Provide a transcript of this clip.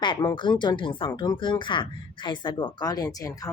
8โมงครึ่งจนถึง2ทุ่มครึ่งค่ะ ใครสะดวกก็เรียนเชิญเข้า